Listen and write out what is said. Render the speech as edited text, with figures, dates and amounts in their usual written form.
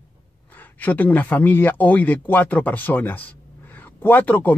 Yo tengo una familia hoy de 4 personas. 4